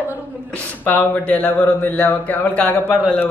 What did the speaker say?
പാവം കുട്ടിയല്ല, വേറൊന്നുമില്ല. ഓക്കെ, അവൾക്ക് ആകപ്പാടുള്ള.